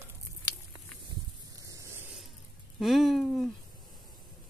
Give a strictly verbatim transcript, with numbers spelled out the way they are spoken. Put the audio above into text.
М-м-м.